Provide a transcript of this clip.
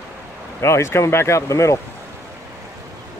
Oh, he's coming back out to the middle.